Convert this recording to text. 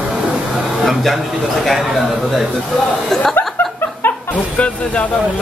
हम जान की तरफ से क्या नहीं डालना पता है। भुक्कड़ से ज्यादा।